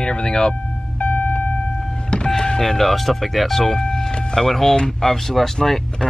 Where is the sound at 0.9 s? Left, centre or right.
Left.